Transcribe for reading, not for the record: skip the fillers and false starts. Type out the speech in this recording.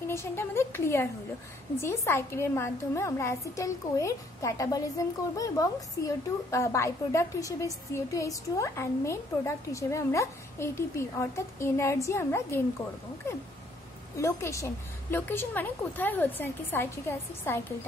ডেফিনেশনটা আমাদের ক্লিয়ার হলো, যে সাইকেলের মাধ্যমে আমরা অ্যাসিটাইল কোয়ের ক্যাটাবলিজম করব এবং CO2 by product হিসেবে CO2 H2O and main product হিসেবে আমরা এটিপি অর্থাৎ এনার্জি আমরা গেইন করব। ওকে, লোকেশন মানে কোথায় হচ্ছে আর কি সাইট্রিক অ্যাসিড সাইকেলটা।